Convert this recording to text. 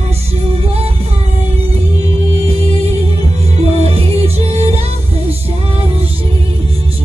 是我爱你，我一直都很小心。